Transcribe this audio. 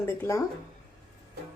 வந்துக்கலாம்.